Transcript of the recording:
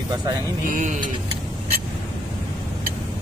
Basah yang ini.